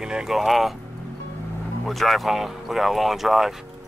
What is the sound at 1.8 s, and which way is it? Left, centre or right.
Speech, centre.